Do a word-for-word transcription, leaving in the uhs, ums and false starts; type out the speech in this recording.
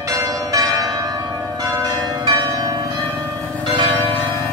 (no speech)